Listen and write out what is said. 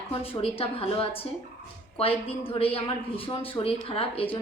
এখন শরীরটা ভালো আছে। কয়েকদিন ধরেই আমার ভীষণ শরীর খারাপ, এজন্য।